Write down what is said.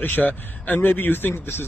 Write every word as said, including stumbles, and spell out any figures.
Isha, and maybe you think this is.